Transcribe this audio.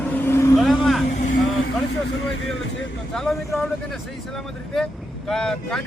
ગળામાં કળશો સલવાઈ ગયેલો છે. તો ચાલો મિત્રો, આપણે તેને સહી સલામત રીતે કાઢી.